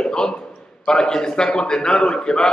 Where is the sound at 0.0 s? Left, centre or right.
Left.